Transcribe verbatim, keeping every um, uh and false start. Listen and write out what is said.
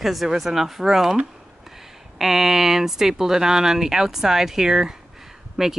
Because there was enough room, and stapled it on on the outside here, making